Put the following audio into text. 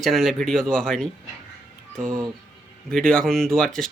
চ্যানেলে ভিডিও দেওয়া হয়নি, তো ভিডিও এখন দেওয়ার চেষ্টা।